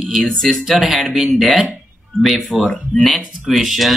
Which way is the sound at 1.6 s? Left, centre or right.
Centre.